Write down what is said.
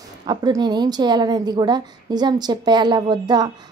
అప్పుడు నేనేం చేయాలనేది కూడా నిజం చెప్పేయాలా వద్దా?